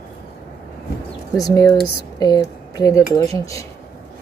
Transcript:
Os meus prendedores, gente.